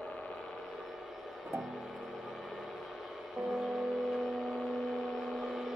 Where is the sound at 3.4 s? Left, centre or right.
Centre.